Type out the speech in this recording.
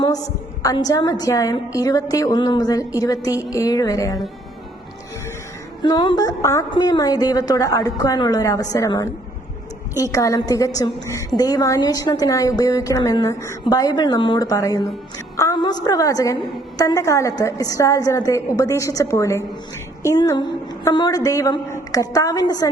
Amos 5-ാം അധ്യായം 21 മുതൽ 27 വരെയാണ്. നോമ്പ് ആത്മീയമായി ദൈവത്തോട് അടുക്കുവാനുള്ള ഒരു അവസരമാണ്. ഈ കാലം തികച്ചും ദൈവാന്വേഷണത്തിനായി ഉപയോഗിക്കണമെന്ന് ബൈബിൾ നമ്മോട് പറയുന്നു. ആമോസ് പ്രവാചകൻ തന്റെ കാലത്ത് ഇസ്രായേൽ ജനത്തെ ഉപദേശിച്ച പോലെ ഇന്നും നമ്മോട് ദൈവം കർത്താവിന്റെ